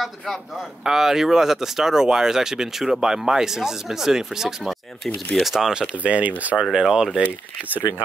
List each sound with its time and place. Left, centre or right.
0.0 s speech: centre
4.6 s speech: centre
6.0 s speech: right
6.5 s speech: centre